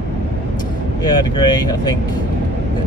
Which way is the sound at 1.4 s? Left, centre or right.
Centre.